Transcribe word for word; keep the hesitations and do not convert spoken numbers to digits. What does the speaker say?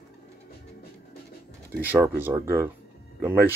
These Sharpies are good. And make